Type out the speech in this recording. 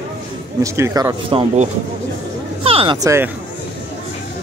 ніж кілька років тому було. А на це.